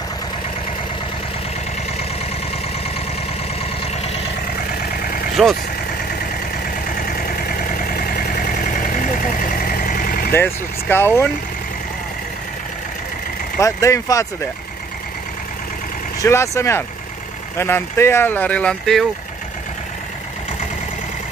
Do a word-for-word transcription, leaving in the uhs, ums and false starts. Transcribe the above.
Jos. De sub scaun. Dă-i în față de ea. Și lasă-mi iar. În întâia, la relantiu.